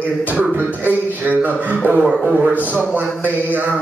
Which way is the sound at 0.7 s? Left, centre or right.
Right.